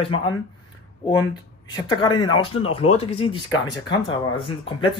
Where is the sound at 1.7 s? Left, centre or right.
Centre.